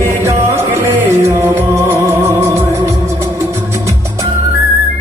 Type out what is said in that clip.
ডাকলে আমায়।